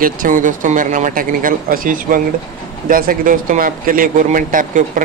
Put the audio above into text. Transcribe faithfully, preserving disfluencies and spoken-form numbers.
अच्छे होंगे दोस्तों। मेरा नाम है टेक्निकल आशीष बंगड़। जैसा कि दोस्तों मैं आपके लिए गवर्नमेंट ऐप के ऊपर।